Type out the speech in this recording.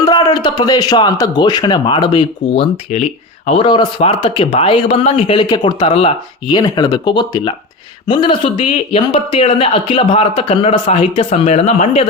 ಕೇಂದ್ರಾಡಳಿತ ಪ್ರದೇಶ ಅಂತ ಘೋಷಣೆ ಮಾಡಬೇಕು ಅಂತ ಹೇಳಿ ಅವರವರ ಸ್ವಾರ್ಥಕ್ಕೆ ಬಾಯಿಗೆ ಬಂದಂಗೆ ಹೇಳಿಕೆ ಕೊಡ್ತಾರಲ್ಲ, ಏನು ಹೇಳಬೇಕೋ ಗೊತ್ತಿಲ್ಲ. ಮುಂದಿನ ಸುದ್ದಿ, 87ನೇ ಅಖಿಲ ಭಾರತ ಕನ್ನಡ ಸಾಹಿತ್ಯ ಸಮ್ಮೇಳನ ಮಂಡ್ಯದಲ್ಲಿ.